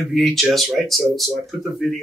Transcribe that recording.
VHS, right? So I put the video.